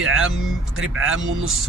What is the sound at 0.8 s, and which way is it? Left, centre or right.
Speech, right.